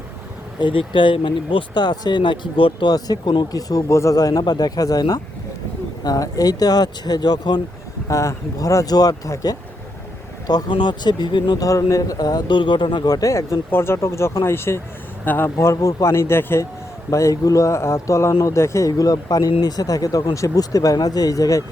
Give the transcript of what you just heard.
এই দিকটায় মানে বস্তা আছে নাকি গর্ত আছে কোনো কিছু বোঝা যায় না বা দেখা যায় না। এইটা হচ্ছে যখন ভরা জোয়ার থাকে তখন হচ্ছে বিভিন্ন ধরনের দুর্ঘটনা ঘটে। একজন পর্যটক যখন এসে ভরপুর পানি দেখে বা এইগুলো তলানো দেখে, এগুলো পানির নিচে থাকে, তখন সে বুঝতে পারে না যে এই জায়গায়।